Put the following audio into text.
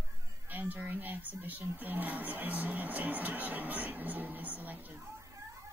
Entering exhibition playnow screen exit sections, resume is selected.